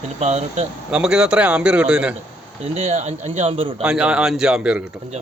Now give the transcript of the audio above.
പിന്നെ 18. നമുക്കിത് എത്ര ആമ്പിയർ കിട്ടും ഇതിന്? ഇതിന്റെ 5 ആമ്പിയർ കിട്ടും. 5 ആമ്പിയർ കിട്ടും.